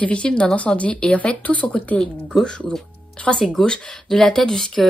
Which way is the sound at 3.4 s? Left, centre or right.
Centre.